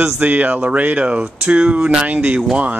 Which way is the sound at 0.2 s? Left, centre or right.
Right.